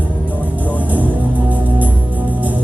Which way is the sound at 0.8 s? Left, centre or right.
Right.